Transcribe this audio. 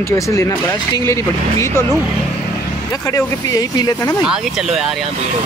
की वजह से लेना पड़ा, स्टिंग लेनी पड़ी। पी तो लूँ या खड़े होके यही पी लेते हैं ना भाई। आगे चलो यार, यहाँ भीड़।